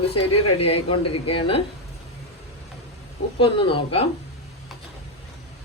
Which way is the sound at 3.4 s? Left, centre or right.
Left.